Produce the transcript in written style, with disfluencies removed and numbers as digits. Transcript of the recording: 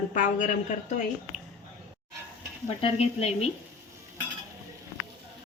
पाव गरम करतोय. बटर घेतलंय मी.